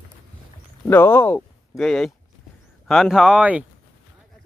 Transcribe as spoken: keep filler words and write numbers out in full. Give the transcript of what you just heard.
Đồ, ghê vậy. Hên thôi.